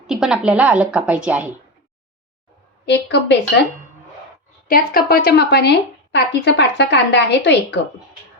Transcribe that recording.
ती पण आपल्याला अलग कापायची आहे. 1 कप बेसन, त्याच कपाच्या मापाने पातीचा पाटचा कांदा आहे तो 1 कप.